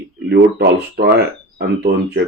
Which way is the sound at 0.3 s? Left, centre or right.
Right.